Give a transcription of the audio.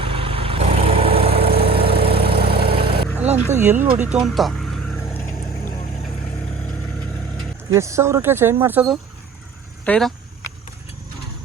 ಅಲ್ಲ ಅಂತ ಎಲ್ಲಿ ಹೊಡಿತು ಅಂತ. ಎಷ್ಟು ಸಾವಿರಕ್ಕೆ ಚೇಂಜ್ ಮಾಡ್ಸೋದು ಟೈರ?